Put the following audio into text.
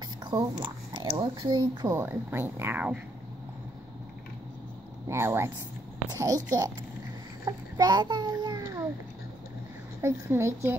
Cool. It looks really cool right now. Now let's take it. A video. Let's make it.